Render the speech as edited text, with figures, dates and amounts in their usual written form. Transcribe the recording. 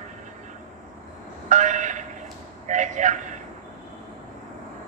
Pankajam.